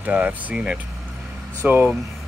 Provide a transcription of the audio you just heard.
I've seen it. So.